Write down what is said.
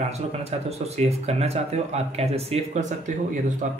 Transfer करना चाहते हो दोस्तों, सेव करना चाहते हो, आप कैसे सेव कर सकते हो या दोस्तों आप।